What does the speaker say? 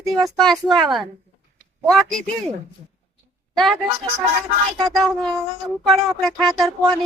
દિવસ પાછું આવવાનું. ઓકીથી 10 દિવસ પગાર થાય તો 10 ઉપર આપણે ખાતર પોની.